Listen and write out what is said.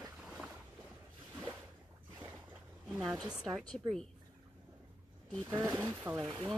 And now just start to breathe deeper and fuller.